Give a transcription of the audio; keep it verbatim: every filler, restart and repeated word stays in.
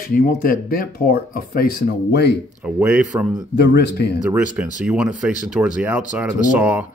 You want that bent part of facing away. Away from the wrist pin. The wrist pin. So you want it facing towards the outside of the saw.